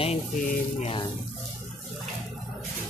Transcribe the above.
19, yan.